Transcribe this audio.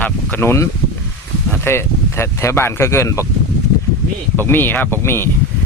ครับขนุน แถวบ้านเขาเกินบอก มี่ บอกมี่ครับบอกมี่